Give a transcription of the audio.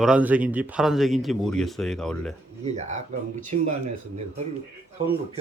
노란색인지 파란색인지 모르겠어, 얘가 원래. 이게 약간 묻힌 반에서 내가 손으로.